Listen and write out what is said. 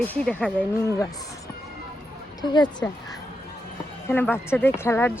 বেশি দেখা যায় নিম গাছ, ঠিক আছে। এখানে বাচ্চাদের খেলার।